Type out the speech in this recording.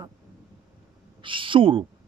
Suru.